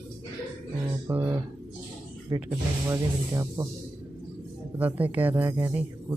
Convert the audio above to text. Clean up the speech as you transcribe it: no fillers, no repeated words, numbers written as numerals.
तो अब वेट करने के बाद ही मिलते हैं आपको, बताते हैं क्या रहा क्या नहीं।